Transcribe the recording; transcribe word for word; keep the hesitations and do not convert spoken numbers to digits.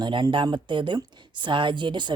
രണ്ടാമത്തേത് സാഹചര്യ.